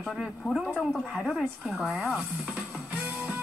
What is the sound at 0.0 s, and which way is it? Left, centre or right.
Speech, centre.